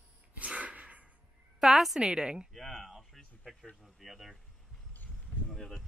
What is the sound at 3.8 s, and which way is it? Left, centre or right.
Speech, centre.